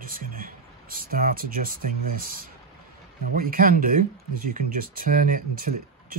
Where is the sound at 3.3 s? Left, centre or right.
Right.